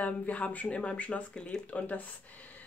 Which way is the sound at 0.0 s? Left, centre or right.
Left.